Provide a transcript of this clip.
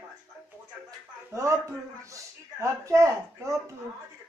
Hop. Hapse. Hop.